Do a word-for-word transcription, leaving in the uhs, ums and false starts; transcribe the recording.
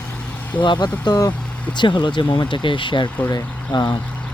তো আপাতত ইচ্ছে হলো যে মোমেন্টটাকে শেয়ার করে।